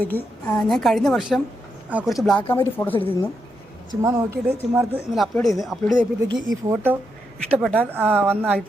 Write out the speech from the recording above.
ഞാൻ കഴിഞ്ഞ വർഷം കുറച്ച് black and white photos എടുത്തിരുന്നു. ചുമ്മാ നോക്കിയിട്ട് ചുമ്മാ എടുത്ത് ഇന്നലെ അപ്ലോഡ് ചെയ്തപ്പോഴത്തേക്ക് ഈ ഫോട്ടോ ഇഷ്ടപ്പെട്ടാൽ വന്ന.